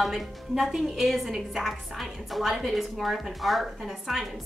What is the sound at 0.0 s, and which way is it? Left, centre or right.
A woman's voice, centre.